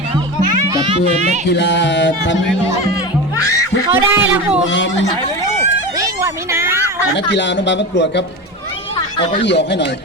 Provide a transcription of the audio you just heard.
จับตัวนักกีฬาทั้ง เขาได้แล้วครู พร้อม วิ่งว่ะมีนา นักกีฬาอนุบาลมะกรวดครับ เอาเก้าอี้ออกให้หน่อย